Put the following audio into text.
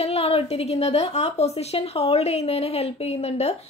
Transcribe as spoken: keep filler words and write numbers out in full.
ാണോ ഇട്ടിരിക്കുന്നത്, ആ position hold ചെയ്യുന്നതിന് ഹെൽപ്പ് ചെയ്യുന്നുണ്ട്.